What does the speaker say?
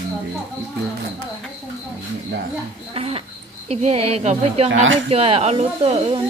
Ít bia có phải cho ngã phải cho ở lúa tôi.